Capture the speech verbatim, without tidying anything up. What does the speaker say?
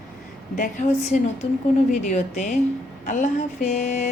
দেখা হচ্ছে নতুন কোনো ভিডিওতে। আল্লাহ হাফেজ।